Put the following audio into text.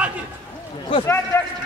Kur.